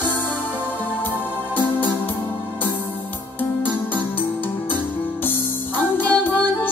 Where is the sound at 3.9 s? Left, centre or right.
Left.